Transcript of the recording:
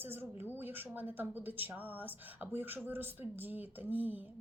Це зроблю, якщо в мене там буде час, або якщо виростуть діти. Ні.